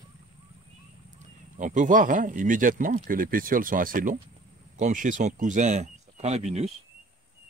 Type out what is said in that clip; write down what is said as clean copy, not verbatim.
On peut voir immédiatement que les pétioles sont assez longs, comme chez son cousin Cannabinus.